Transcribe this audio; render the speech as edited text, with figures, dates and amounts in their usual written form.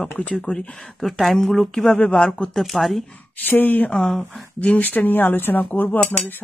সব কিছুই করি। তো টাইমগুলো কিভাবে বার করতে পারি সেই জিনিসটা নিয়ে আলোচনা করব আপনাদের।